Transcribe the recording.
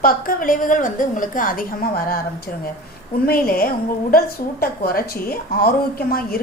பக்க விளைவுகள் வந்து உங்களுக்கு அதிகமாக வர ஆரம்பிச்சிருங்க. உண்மையிலே உங்கள் உடல் சூட்டை குறைச்சி ஆரோக்கியமாக.